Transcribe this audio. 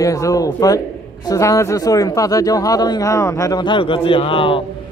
点15分，1324408在中花东一开往台东太鲁阁自强号。